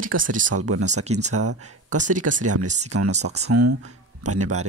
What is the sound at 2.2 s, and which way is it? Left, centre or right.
Speech, right.